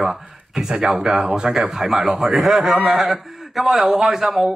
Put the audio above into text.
話其實有㗎，我想繼續睇埋落去咁樣。咁我又好開心，我。